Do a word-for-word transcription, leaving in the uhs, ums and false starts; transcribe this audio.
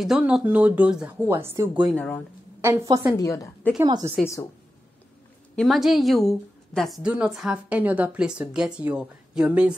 You do not know those who are still going around enforcing the order. They came out to say so. Imagine you that do not have any other place to get your, your mains.